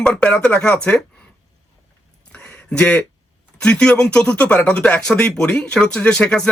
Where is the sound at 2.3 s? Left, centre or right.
Left.